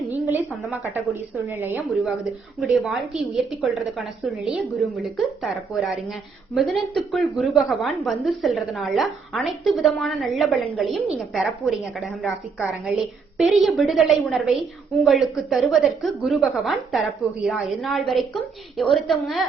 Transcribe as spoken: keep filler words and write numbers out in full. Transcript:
நீங்களே சொந்தமா கட்டக்கூடிய சூழ்நிலையும் உருவாகுது. உங்களுடைய வாழ்க்கையை உயர்த்தி கொள்றதுக்கான சூழ்நிலையை குரு உங்களுக்கு தரப்போறாருங்க. மிதுனத்துக்குள் குரு பகவான் வந்து செல்றதுனால அனைத்து விதமான நல்ல பலன்களையும் நீங்க பெற போறீங்க கடகம் ராசிக்காரங்களே. பெரிய விடுதலை உணர்வை உங்களுக்கு தருவதற்கு குரு பகவான் தரப்போகிறார். இது நாள் வரைக்கும் ஒருத்தவங்க